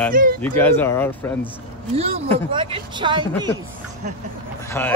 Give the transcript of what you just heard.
You guys are our friends. You look like a Chinese. Hi.